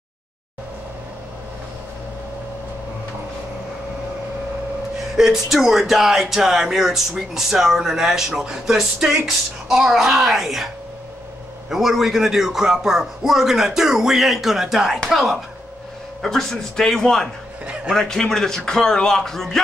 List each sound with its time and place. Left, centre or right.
5.1 s speech: centre
11.7 s a man's voice: centre